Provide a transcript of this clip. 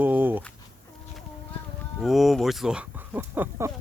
오, 멋있어.